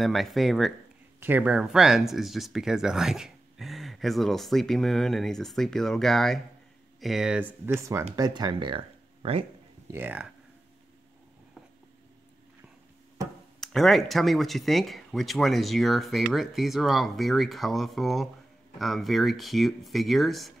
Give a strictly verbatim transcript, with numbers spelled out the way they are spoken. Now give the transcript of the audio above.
Then my favorite Care Bear and Friends is just because I like his little sleepy moon and he's a sleepy little guy, is this one, Bedtime Bear, right? Yeah. All right, tell me what you think. Which one is your favorite? These are all very colorful, um, very cute figures.